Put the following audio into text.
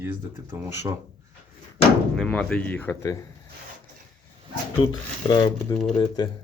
Їздити, тому що нема де їхати. Тут треба буде варити.